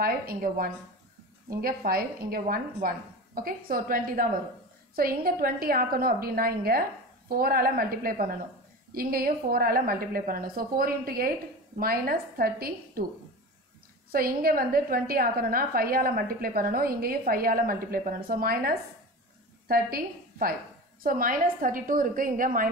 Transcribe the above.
5, இங்கே 1, இங்கே 5, இங்கே 1 1. ஓகே, ஸோ 20 தான் வரும். ஸோ இங்கே 20 ஆக்கணும் அப்படின்னா இங்கே 4ஆல் மல்டிப்ளை பண்ணணும், இங்கேயும் 4ஆல் மல்டிப்ளை பண்ணணும். So 4 into 8 minus 32. So இங்கே வந்து 20 ஆக்கணும்னா 5ஆல் மல்டிப்ளை பண்ணணும், இங்கேயும் 5ஆல் மல்டிப்ளை பண்ணணும். So minus 35. So minus 32 இருக்குது, இங்கே.